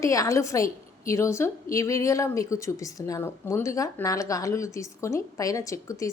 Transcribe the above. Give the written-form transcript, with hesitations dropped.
ఆలు ఫ్రై ఈరోజు ఈ వీడియోలో మీకు చూపిస్తున్నాను. ముందుగా 4 ఆలులు తీసుకొని పైన చెక్కు తీసి.